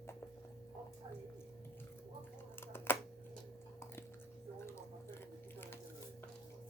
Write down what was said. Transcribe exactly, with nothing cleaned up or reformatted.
검찰이 조각 토론했다는 것을 오늘 뭐 갑자기 이제 기자회견을.